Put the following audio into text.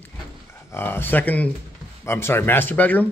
Master bedroom.